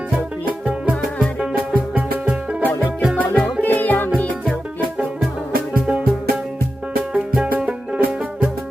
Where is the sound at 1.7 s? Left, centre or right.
Right.